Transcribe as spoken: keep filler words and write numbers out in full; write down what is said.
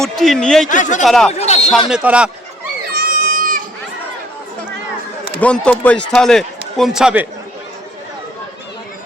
খুঁটি নিয়েই কিন্তু তারা সামনে তারা গন্তব্যস্থলে পৌঁছাবে।